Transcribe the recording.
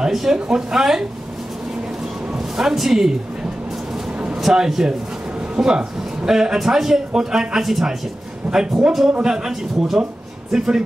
Teilchen und ein Antiteilchen. Guck mal, ein Teilchen und ein Antiteilchen. Ein Proton und ein Antiproton sind für den